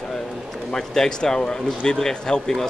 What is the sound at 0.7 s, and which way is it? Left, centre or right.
Speech, centre.